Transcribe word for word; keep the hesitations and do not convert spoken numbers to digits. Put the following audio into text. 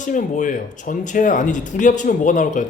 합치면 뭐예요? 전체야? 아니지. 둘이 합치면 뭐가 나올까요?